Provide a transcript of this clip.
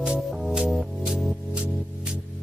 (no speech)